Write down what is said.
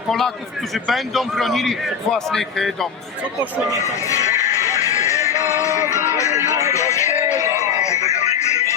Polaków, którzy będą bronili własnych domów. Co poszło nie tak?